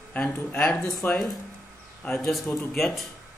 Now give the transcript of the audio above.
And to add this file, I just go to get.